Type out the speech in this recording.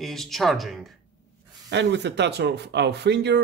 is charging. And with a touch of our finger,